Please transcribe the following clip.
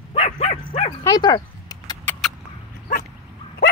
Piper.